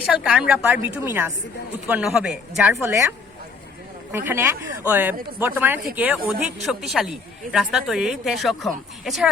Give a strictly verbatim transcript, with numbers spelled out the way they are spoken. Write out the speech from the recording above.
বিশাল crumb rubber bituminous উৎপন্ন হবে, যার ফলে এখানে বর্তমানে থেকে অধিক শক্তিশালী রাস্তা তৈরিতে সক্ষম। এছাড়া।